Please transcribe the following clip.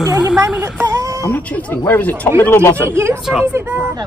Yeah, you made me look there. I'm not cheating. Where is it? Top, middle or bottom? You said, is it there?